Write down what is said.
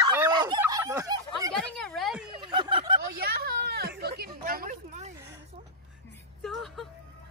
Oh, I'm getting it ready. Oh yeah. Fucking. Where's mine? Stop.